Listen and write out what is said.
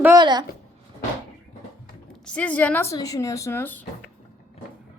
Böyle. Sizce nasıl düşünüyorsunuz?